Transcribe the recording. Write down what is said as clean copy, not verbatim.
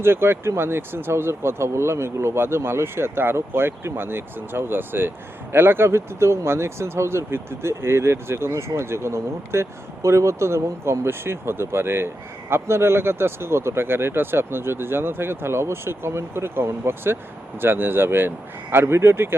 যে কয়েকটি money exchange হাউসের কথা বললাম, এগুলো বাদে মালয়েশিয়াতে আরও কয়েকটি money exchange house আছে। এলাকা ভিত্তিতে এবং মানি এক্সচেঞ্জ হাউসের ভিত্তিতে এই রেট যে কোনো সময় যে কোনো মুহূর্তে পরিবর্তন এবং কম বেশি হতে পারে। আপনার এলাকাতে আজকে কত টাকা রেট আছে আপনার যদি জানা থাকে তাহলে অবশ্যই কমেন্ট করে কমেন্ট বক্সে জানিয়ে যাবেন। আর ভিডিওটি